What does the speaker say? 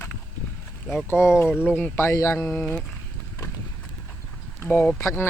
แล้วก็ลงไปยัง บ่อพัก